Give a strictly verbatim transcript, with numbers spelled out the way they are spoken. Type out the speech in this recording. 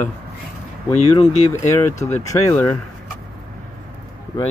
When you don't give air to the trailer, right?